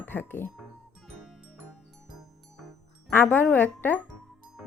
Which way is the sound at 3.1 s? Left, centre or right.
Centre.